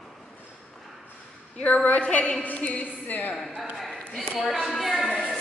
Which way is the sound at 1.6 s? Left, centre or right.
Left.